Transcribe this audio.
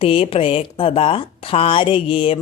തേ പ്രയത്നത ധാരയേ.